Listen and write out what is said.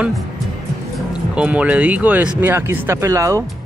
Como le digo, es, mira, aquí está pelado.